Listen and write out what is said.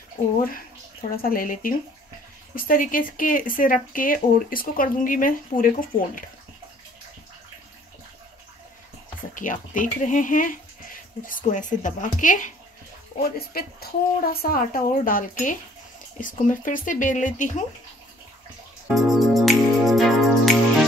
और थोड़ा सा ले लेती हूँ इस तरीके के इसे रख के, और इसको कर दूंगी मैं पूरे को फोल्ड, जैसा कि आप देख रहे हैं। इसको ऐसे दबा के और इस पर थोड़ा सा आटा और डाल के इसको मैं फिर से बेल लेती हूँ।